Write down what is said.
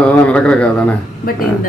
நடக்கிற கதை தானே. பட் இந்த